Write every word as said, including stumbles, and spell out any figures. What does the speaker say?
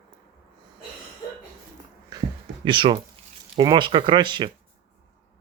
І що? Бумажка краще?